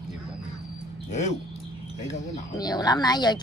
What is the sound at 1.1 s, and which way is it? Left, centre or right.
Speech, centre.